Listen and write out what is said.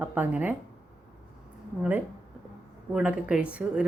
അപ്പം അങ്ങനെ ഞങ്ങൾ ഊണൊക്കെ കഴിച്ചു. ഒരു